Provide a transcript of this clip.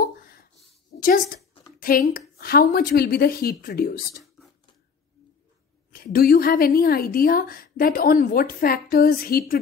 Just think, how much will be the heat produced? Do you have any idea that on what factors heat